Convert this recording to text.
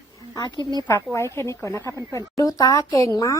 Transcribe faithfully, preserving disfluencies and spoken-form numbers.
อาคลิปนี้ฝากไว้แค่นี้ก่อนนะคะเพื่อนๆดูตาเก่งมา